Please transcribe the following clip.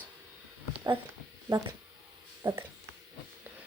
Bak bak bak.